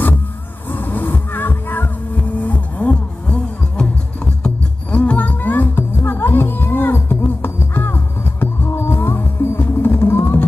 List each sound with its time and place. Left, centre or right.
0.7 s music: left
4.9 s music: left